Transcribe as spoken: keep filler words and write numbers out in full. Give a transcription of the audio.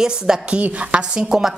Esse daqui, assim como